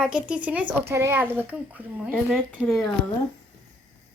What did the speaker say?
Fark ettiyseniz o tereyağı da bakın kurumuş. Evet, tereyağlı.